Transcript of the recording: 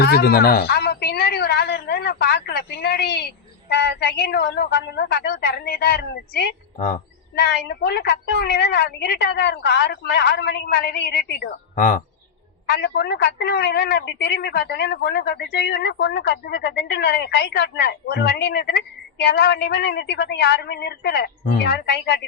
சிரிச்சிட்டு இருந்தானா? ஆமா, பின்னாடி ஒரு ஆள் இருந்தது, நான் பாக்கல. பின்னாடி செகண்ட் வந்து உட்காந்துருந்தோம், கதவு திறந்தே தான் இருந்துச்சு. நான் இந்த பொண்ணு கத்த உடனே தான், நான் இருட்டாதான் இருக்கும், 6 மணிக்கு மேலவே இருட்டிடும். அந்த பொண்ணு கத்துன உடனே தான் நான் அப்படி திரும்பி பார்த்தோன்னே அந்த பொண்ணு கத்துச்சு. ஐயோ என்ன பொண்ணு கத்துது கத்துன்ட்டு நான் கை காட்டினேன். ஒரு வண்டி நிறுத்தினேன், எல்லா வண்டியுமே நான் நிறுத்தி பார்த்தேன், யாருமே நிறுத்தல. யாரும் கை காட்டி.